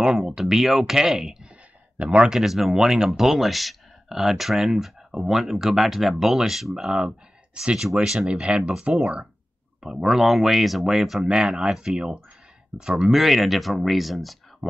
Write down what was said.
Normal, to be okay. The market has been wanting a bullish trend, go back to that bullish situation they've had before. But we're a long ways away from that, I feel, for myriad of different reasons.